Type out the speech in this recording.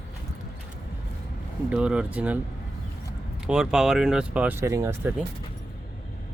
Door original, four power windows, power steering వస్తుంది.